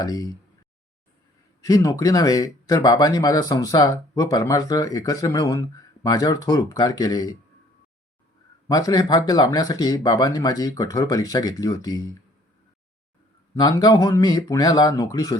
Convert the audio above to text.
आली. ही नोकरी नव्हे तर बाबांनी माझा संसार व परमार्थ एकत्र मिळवून माझ्यावर थोर उपकार केले. मात्र हे भाग्य लाभण्यासाठी बाबांनी माझी कठोर परीक्षा घेतली होती. नांदगावहून मी पुण्याला नोकरी शोधत.